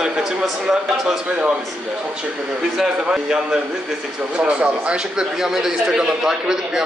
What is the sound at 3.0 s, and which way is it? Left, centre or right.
A man's voice, centre.